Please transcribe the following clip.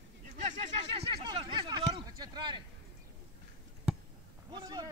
Ieși, ieși, ieși, ieși, ieși, ieși, Concentrare!